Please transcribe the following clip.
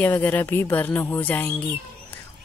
वगैरह भी बर्न हो जाएंगी।